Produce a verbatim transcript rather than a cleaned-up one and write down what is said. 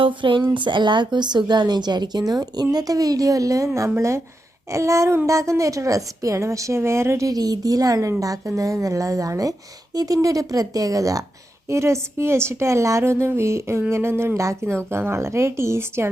Hello friends, എല്ലാവർക്കും സുഖമാണെന്ന് വിചാരിക്കുന്നു. ഇന്നത്തെ വീഡിയോയിൽ നമ്മൾ എല്ലാവരും ഉണ്ടാക്കുന്ന ഒരു റെസിപ്പിയാണ്, പക്ഷേ വേറൊരു രീതിയിലാണ് ഉണ്ടാക്കുന്നത് എന്നുള്ളതാണ് ഇതിന്റെ ഒരു പ്രത്യേകത. ഈ റെസിപ്പി വെച്ചിട്ട് എല്ലാവരും ഒന്ന് ഇങ്ങനെ ഒന്ന് ഉണ്ടാക്കി നോക്കുക, വളരെ ടേസ്റ്റിയാണ്.